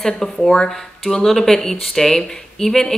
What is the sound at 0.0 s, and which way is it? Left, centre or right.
Speech, centre.